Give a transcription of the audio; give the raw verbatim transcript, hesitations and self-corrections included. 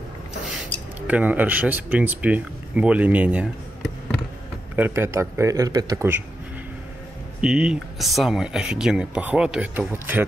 Canon R шесть, в принципе, более-менее. R пять так, R пять такой же. И самый офигенный по хвату это вот.